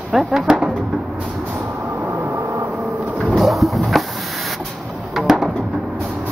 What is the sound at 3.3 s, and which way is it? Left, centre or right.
Music, centre.